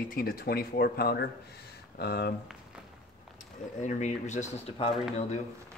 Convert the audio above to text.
18 to 24 pounder. Intermediate resistance to powdery mildew.